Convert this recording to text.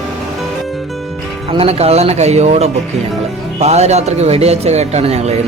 അങ്ങനെ കള്ളനെ കയ്യോടെ പൊക്കി ഞങ്ങൾ. പാതിരാത്രിക്ക് വെടിവെച്ച കേട്ടാണ് ഞങ്ങൾ.